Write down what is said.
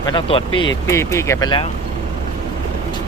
ไม่ต้องตรวจปี้เก็บไปแล้ว